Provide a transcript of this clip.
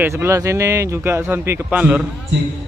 Oke, sebelah sini juga sound pickupan lur.